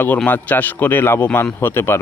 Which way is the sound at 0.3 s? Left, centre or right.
Left.